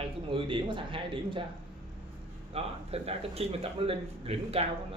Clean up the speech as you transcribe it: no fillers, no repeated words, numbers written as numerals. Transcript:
Có 10 điểm, có thằng 2 điểm sao? Đó, thành ra cái khi mình tập nó lên đỉnh cao.